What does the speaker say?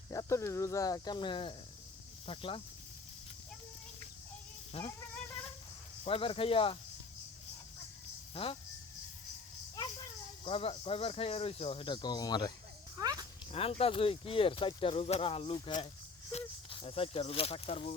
এত রোজা কেমনে থাকলা? হ্যাঁ, কয়বার খাইয়া? হ্যাঁ, কয়বার খাইয়া রইছ সেটা কও আমারে। আন্তাজ ওই কি এর চারটা রোজা রাখার লোক? হ্যাঁ, চারটা রোজা থাকতার।